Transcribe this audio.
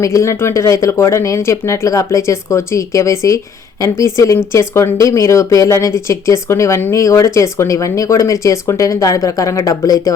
మిగిలినటువంటి రైతులు కూడా నేను చెప్పినట్లుగా అప్లై చేసుకోవచ్చు. ఈ KYC NPC link చేసుకోండి, మీరు పేర్లు అనేది చెక్ చేసుకోండి, ఇవన్నీ కూడా చేసుకోండి. ఇవన్నీ కూడా మీరు చేసుకుంటేనే దాని ప్రకారంగా డబ్బులు అయితే.